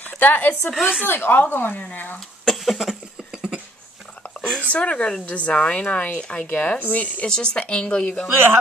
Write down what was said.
That it's supposed to like all go on your nail. We sort of got a design, I guess. It's just the angle you go in.